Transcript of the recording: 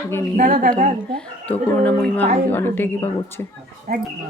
তো করুণাময়ী মা আমাকে অনেকটাই কৃপা করছে।